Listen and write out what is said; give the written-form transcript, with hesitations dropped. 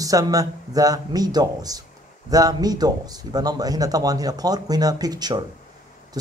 تسمى the Meadows. The Meadows. يبقى number هنا طبعا هنا park وهنا picture.